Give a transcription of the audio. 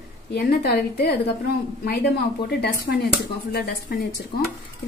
எண்ணெய் தடவிட்டு அதுக்கப்புறம் மைதா மாவு போட்டு டஸ்ட் பண்ணி வச்சிருக்கோம். ஃபுல்லாக டஸ்ட் பண்ணி வச்சிருக்கோம்.